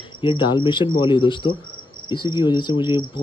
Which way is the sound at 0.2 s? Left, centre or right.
Centre.